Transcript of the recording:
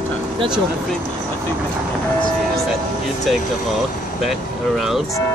That's your I think the is that you take the hog back around.